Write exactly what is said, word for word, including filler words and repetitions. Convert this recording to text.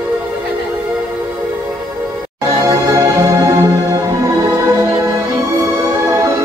(no speech)